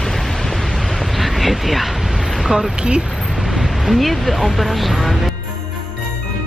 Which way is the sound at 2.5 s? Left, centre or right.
Right.